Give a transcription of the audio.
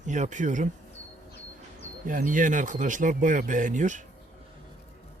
Yapıyorum. Yani yiyen arkadaşlar baya beğeniyor.